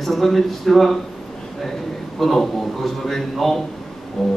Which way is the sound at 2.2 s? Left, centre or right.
Centre.